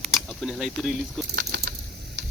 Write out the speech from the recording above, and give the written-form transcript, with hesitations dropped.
आपण ह्याला इथे रिलीज करू.